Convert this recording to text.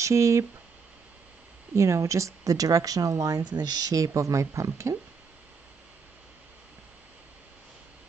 Shape, you know, just the directional lines and the shape of my pumpkin.